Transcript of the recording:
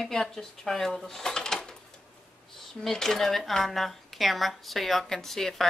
Maybe I'll just try a little smidgen of it on the camera so y'all can see if I